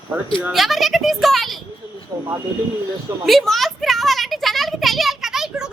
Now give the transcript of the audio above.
ఎవరి దగ్గర తీసుకోవాలి? మీ మాల్స్ కి రావాలంటే జనాలకి తెలియాలి కదా. ఇక్కడ.